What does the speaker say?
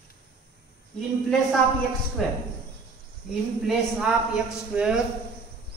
In place of x square, in place of x square.